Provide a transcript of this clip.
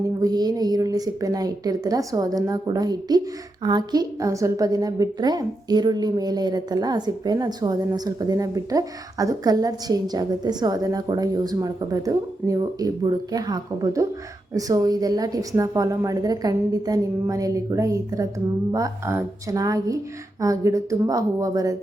ನೀವು ಏನು ಈರುಳ್ಳಿ ಸಿಪ್ಪೆನ ಇಟ್ಟಿರ್ತೀರ, ಸೊ ಅದನ್ನು ಕೂಡ ಇಟ್ಟು ಹಾಕಿ ಸ್ವಲ್ಪ ದಿನ ಬಿಟ್ಟರೆ ಈರುಳ್ಳಿ ಮೇಲೆ ಇರುತ್ತಲ್ಲ ಆ ಸಿಪ್ಪೆನ, ಸೊ ಅದನ್ನು ಸ್ವಲ್ಪ ದಿನ ಬಿಟ್ಟರೆ ಅದು ಕಲರ್ ಚೇಂಜ್ ಆಗುತ್ತೆ. ಸೊ ಅದನ್ನು ಕೂಡ ಯೂಸ್ ಮಾಡ್ಕೋಬೋದು, ನೀವು ಈ ಬುಡಕ್ಕೆ ಹಾಕೋಬೋದು. ಸೊ ಇದೆಲ್ಲ ಟಿಪ್ಸ್ನ ಫಾಲೋ ಮಾಡಿದರೆ ಖಂಡಿತ ನಿಮ್ಮ ಮನೆಯಲ್ಲಿ ಕೂಡ ಈ ಥರ ತುಂಬ ಚೆನ್ನಾಗಿ ಗಿಡ ತುಂಬ ಹೂವು ಬರುತ್ತೆ.